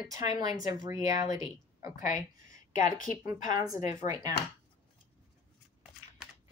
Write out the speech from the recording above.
Timelines of reality, okay? Got to keep them positive right now.